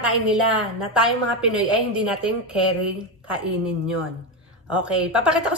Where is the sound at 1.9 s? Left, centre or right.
Centre.